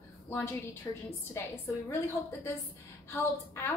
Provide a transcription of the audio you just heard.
laundry detergents today. So we really hope that this helped out.